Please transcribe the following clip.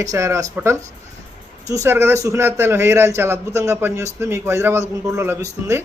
Hair hospitals. చూశారు కదా, సుహనాద్ తైలం హెయిర్ ఆయిల్ చాలా అద్భుతంగా పనిచేస్తుంది. మీకు హైదరాబాద్, గుంటూరులో లభిస్తుంది.